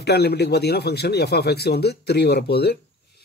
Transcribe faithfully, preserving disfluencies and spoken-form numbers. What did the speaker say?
Hand லிமிட்டுக்கு பார்த்தீங்கன்னா function F of X வந்து three வரப்போகுது.